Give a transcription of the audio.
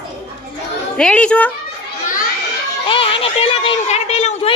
Ready છો? એ આને પહેલા કર્યું છે, આને પહેલા હું જોઈ.